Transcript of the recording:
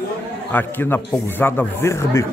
Aqui na Pousada Verbicudo.